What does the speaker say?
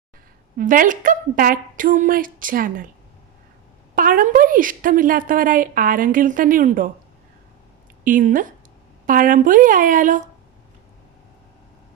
Welcome back to my channel. പഴംപൊരി ഇഷ്ടമില്ലാത്തവരായി ആരെങ്കിലും തന്നെയുണ്ടോ? ഇന്ന് പഴംപൊരി ആയാലോ?